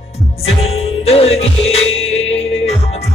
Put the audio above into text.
जिंदगी।